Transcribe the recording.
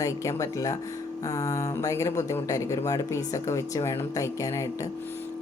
തയ്ക്കാൻ പറ്റില്ല, ഭയങ്കര ബുദ്ധിമുട്ടായിരിക്കും. ഒരുപാട് പീസൊക്കെ വെച്ച് വേണം തയ്ക്കാനായിട്ട്.